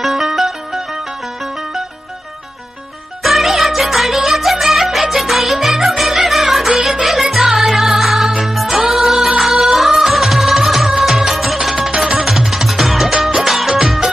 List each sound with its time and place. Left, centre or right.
0.0 s music: centre
3.2 s music: centre
11.9 s music: right
12.3 s music: centre